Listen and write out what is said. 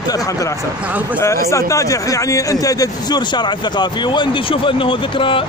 الحمد لله على السلامة. أستاذ ناجح، يعني انت تزور الشارع الثقافي وانت تشوف انه ذكرى.